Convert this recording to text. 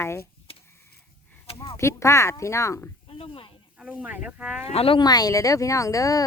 ผิดพลาดพี่น้อง เอาลงใหม่ เอาลงใหม่แล้วค่ะ เอาลงใหม่เลยเด้อพี่น้องเด้อ